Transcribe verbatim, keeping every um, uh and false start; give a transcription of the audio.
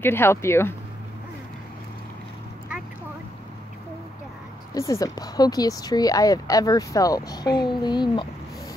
Could help you. I told, told that. This is the pokiest tree I have ever felt. Holy mo-